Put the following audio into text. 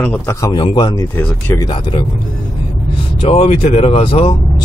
거 딱 하면 연관이 돼서 기억이 나더라고요. 저 밑에 내려가서.